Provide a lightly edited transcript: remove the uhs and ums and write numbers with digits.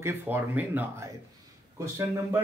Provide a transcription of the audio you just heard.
के फॉर्म में ना आए। Question number